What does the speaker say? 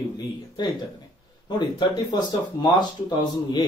ಅಂತ ಹೇಳ್ತಾ ಇದ್ದಾನೆ. ನೋಡಿ, 31st of March 2008.